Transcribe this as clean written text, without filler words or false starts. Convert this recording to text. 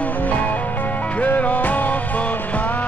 Get off of my